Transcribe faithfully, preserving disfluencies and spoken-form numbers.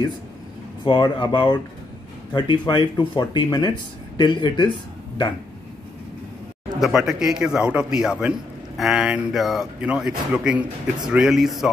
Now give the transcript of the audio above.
For about thirty-five to forty minutes till it is done. The butter cake is out of the oven and uh, you know, it's looking, it's really soft.